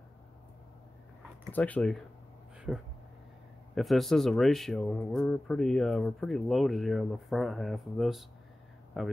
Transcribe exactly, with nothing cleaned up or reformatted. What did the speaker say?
It's actually, if this is a ratio, we're pretty uh, we're pretty loaded here on the front half of this.